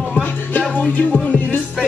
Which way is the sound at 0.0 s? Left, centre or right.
Left.